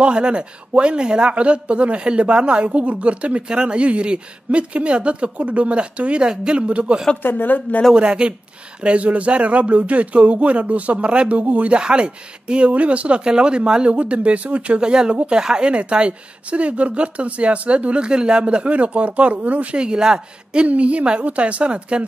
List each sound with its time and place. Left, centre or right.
0.0 s speech: right
7.2 s a woman's voice: left
7.9 s speech: right
11.7 s speech: right
13.2 s speech: right
14.8 s speech: right
18.0 s speech: right
19.8 s speech: centre
20.6 s speech: right